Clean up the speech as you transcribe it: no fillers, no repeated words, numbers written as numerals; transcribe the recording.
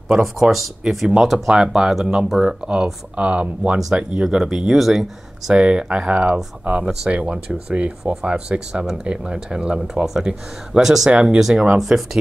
But of course, if you multiply it by the number of ones that you're going to be using, say I have, let's say 1, 2, 3, 4, 5, 6, 7, 8, 9, 10, 11, 12, 13. Let's just say I'm using around 15